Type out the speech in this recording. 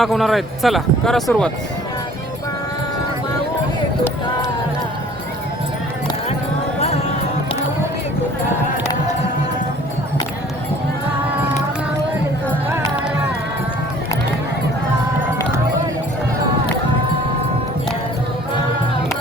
दाखवणार आहेत. चला, करा सुरुवात.